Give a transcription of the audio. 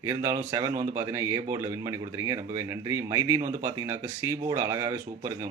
இருந்தாலும் 7 வந்து பார்த்தீங்கன்னா ஏ போர்டில் வின் பண்ணி கொடுத்துறீங்க, ரொம்பவே நன்றி. மைதீன் வந்து பார்த்தீங்கன்னாக்கா சி போர்டு அழகாகவே சூப்பருங்க.